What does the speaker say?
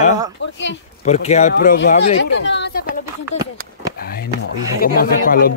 ¿Por qué? Porque al probable. ¿Esto no van a hacer para los bichos entonces? Ay, no, hija, ¿cómo hacer para los